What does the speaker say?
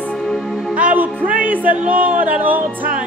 I will praise the Lord at all times.